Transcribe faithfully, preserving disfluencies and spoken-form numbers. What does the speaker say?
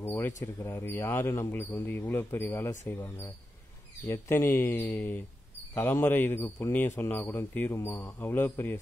உழைச்சிருக்கிறாரு. யார் நம்மளுக்கு வந்து இவ்வளோ பெரிய வேலை செய்வாங்க? எத்தனை தலைமுறை இதுக்கு புண்ணியம் சொன்னால் கூட தீருமா? அவ்வளோ பெரிய.